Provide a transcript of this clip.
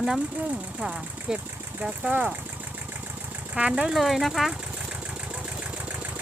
น้ำผึ้งค่ะ เก็บแล้วก็ ทานได้เลยนะคะ